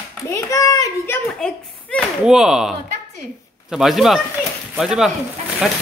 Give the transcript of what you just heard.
메가 리자몽 X. 우와. 딱지. 자, 마지막. 마지막. 같이.